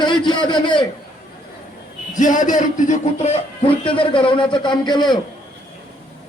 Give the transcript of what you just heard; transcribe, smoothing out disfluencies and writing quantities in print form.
जिहाद्याने जिहादी वृत्तीचे कृत्य जर घडवण्याचं काम केलं.